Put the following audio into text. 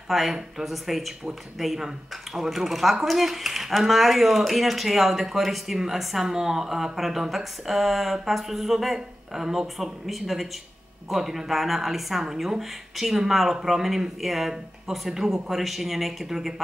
Pa je to za sledeći put da imam ovo drugo pakovanje. Mario, inače ja ovde koristim samo Parodontax pastu za zube, mogu, mislim da već godinu dana, ali samo nju. Čim malo promenim, posle drugog korišćenja neke druge